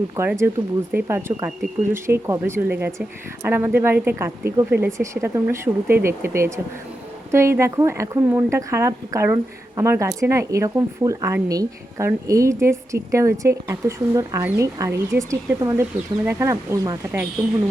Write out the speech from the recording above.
করা, যেহেতু বুঝতেই পারছো কার্তিক পুজো সেই কবে চলে গেছে, আর আমাদের বাড়িতে কার্তিকও ফেলেছে, সেটা তোমরা শুরুতেই দেখতে পেয়েছো। তো এই দেখো এখন মনটা খারাপ, কারণ আমার গাছে না এরকম ফুল আর নেই, কারণ এই যে স্টিকটা হয়েছে এত সুন্দর আর নেই। আর এই যে স্টিকটা তোমাদের প্রথমে দেখালাম, ওর মাথাটা একদম হনুমান।